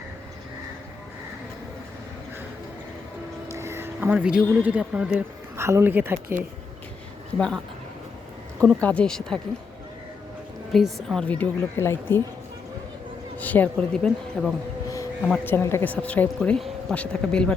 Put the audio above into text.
আমার ভিডিওগুলো যদি আপনাদের ভালো লেগে থাকে বা কোনো কাজে এসে থাকে, প্লিজ আমার ভিডিওগুলোকে লাইক দিয়ে শেয়ার করে দিবেন এবং আমার চ্যানেলটাকে সাবস্ক্রাইব করে পাশে থাকা বেল।